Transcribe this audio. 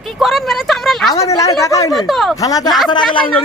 কি করে মেরেছে আমরা লাশ আমাদের লাশ দেখায়নি। থানাতে আসার আগে লাশ।